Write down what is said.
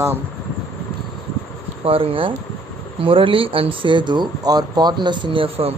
பாருங்க, Murali and Sethu are partners in a firm.